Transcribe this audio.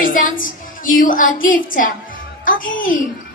Present you a gift. Okay.